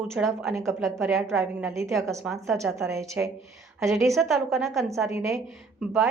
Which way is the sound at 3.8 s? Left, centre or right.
Centre.